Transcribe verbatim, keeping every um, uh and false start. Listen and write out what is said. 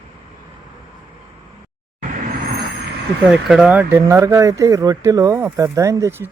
ఇక ఇక్కడ డిన్నర్గా అయితే ఈ రొట్టెలు పెద్ద ఆయన తెచ్చి.